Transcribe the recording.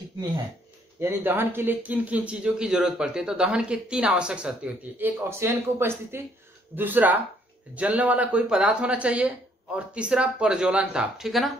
कितनी है, यानी दहन के लिए किन किन चीजों की जरूरत पड़ती है। तो दहन के तीन आवश्यक शर्तें होती है, एक ऑक्सीजन की उपस्थिति, दूसरा जलने वाला कोई पदार्थ होना चाहिए, और तीसरा प्रज्वलन ताप, ठीक है ना।